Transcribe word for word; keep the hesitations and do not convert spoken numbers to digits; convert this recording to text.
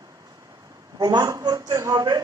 প্রমাণ করতে হবে।